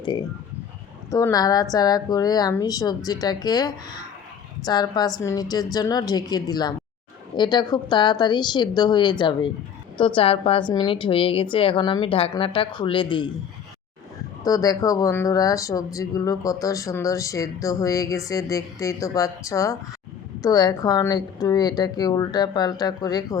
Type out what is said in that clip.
তো নাড়াচাড়া করে আমি সবজিটাকে 4-5 মিনিটের জন্য ঢেকে দিলাম। এটা খুব তাড়াতাড়ি সেদ্ধ হয়ে যাবে। তো 4-5 মিনিট হয়ে গেছে, এখন আমি ঢাকনাটা খুলে দিই। তো দেখো বন্ধুরা, সবজিগুলো কত সুন্দর সেদ্ধ হয়ে গেছে, দেখতেই তো পাচ্ছ। তো এখন একটু এটাকে উল্টা পাল্টা করে।